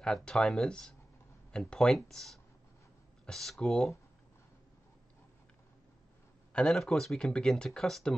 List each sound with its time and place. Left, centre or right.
0.0 s speech: centre
6.5 s speech: centre